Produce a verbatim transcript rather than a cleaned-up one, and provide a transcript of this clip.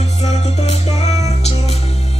Like about my.